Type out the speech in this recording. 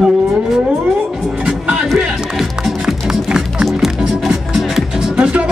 Ответ! Ну что,